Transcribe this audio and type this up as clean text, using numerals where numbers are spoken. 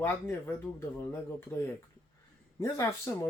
Ładnie według dowolnego projektu. Nie zawsze.